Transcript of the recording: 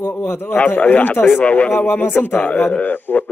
Taas ayaa caddayn, waa mahadsantahay. Kuwa.